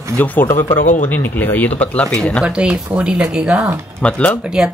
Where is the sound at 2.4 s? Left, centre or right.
Right.